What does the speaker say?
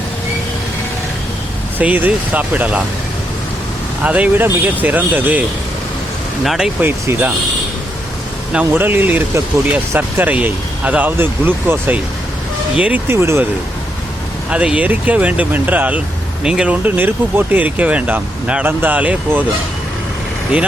செய்து சாப்பிடலாம். அதைவிட மிக சிறந்தது நடைப்பயிற்சி தான். நம் உடலில் இருக்கக்கூடிய சர்க்கரையை, அதாவது குளுக்கோஸை எரித்து விடுவது. அதை எரிக்க வேண்டுமென்றால் நீங்கள் ஒன்று நெருப்பு போட்டு எரிக்க வேண்டாம், நடந்தாலே போதும்.